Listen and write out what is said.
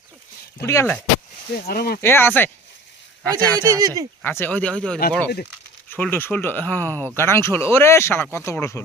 কুটি গেল? এ আছে আছে আছে আছে আছে, ওই দে ওই দে ওই দে, বড় শোলটো শোলটো, হ্যাঁ গাড়াং শোল। ওরে শালা কত বড় শোল।